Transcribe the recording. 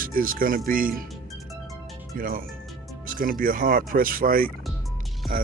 Is going to be, you know, it's going to be a hard press fight. I